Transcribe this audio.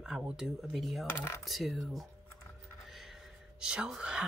I will do a video to show how.